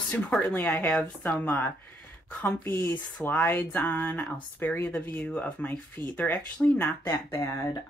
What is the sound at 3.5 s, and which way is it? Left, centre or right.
Speech, left.